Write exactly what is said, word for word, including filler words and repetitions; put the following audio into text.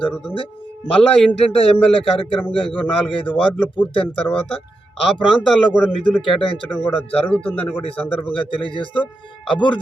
జరుగుతుంది. మళ్ళా ఇంటింట ఎమ్మెల్యే కార్యక్రమంగా ఇంకో నాలుగైదు వార్డులు పూర్తయిన తర్వాత ఆ ప్రాంతాల్లో కూడా నిధులు కేటాయించడం కూడా జరుగుతుందని కూడా ఈ సందర్భంగా తెలియజేస్తూ అభివృద్ధి.